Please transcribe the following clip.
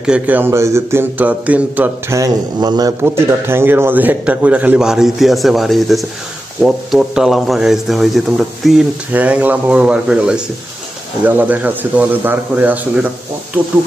একে একে আমরা এই যে তিনটা তিনটা ঠ্যাং, মানে প্রতিটা ঠ্যাঙ্গের মাঝে একটা কইরা খালি বাড়িতে আছে বাড়িতেছে। কতটা লাম্পা গাইতে হয় যে তোমরা তিন ঠ্যাং লাম্পা বার করে লাইছে। জ্বালা দেখাচ্ছি তোমাদের বার করে আসলে এটা কতটুকু।